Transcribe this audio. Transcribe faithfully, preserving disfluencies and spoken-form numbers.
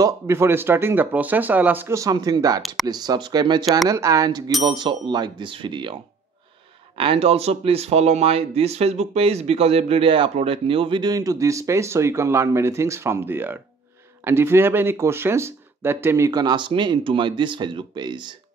So before starting the process, I'll ask you something that please subscribe my channel and give also like this video. And also please follow my this Facebook page, because every day I upload a new video into this page, so you can learn many things from there. And if you have any questions, that time you can ask me into my this Facebook page.